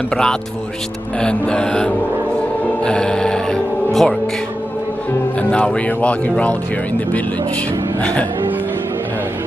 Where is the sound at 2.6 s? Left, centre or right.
Centre.